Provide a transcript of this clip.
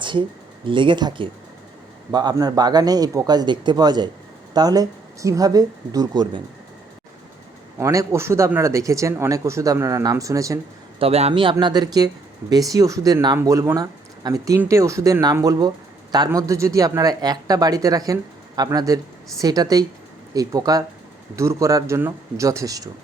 লেগে থাকে বা আপনার বাগানে এই পোকা দেখতে পাওয়া যায়, তাহলে কিভাবে দূর করবেন? অনেক ওষুধ আপনারা দেখেছেন, অনেক ওষুধ আপনারা নাম শুনেছেন, তবে আমি আপনাদেরকে বেশি ওষুধের নাম বলবো না। আমি তিনটে ওষুধের নাম বলবো, তার মধ্যে যদি আপনারা একটা বাড়িতে রাখেন, আপনাদের সেটাতেই এই পোকা দূর করার জন্য যথেষ্ট।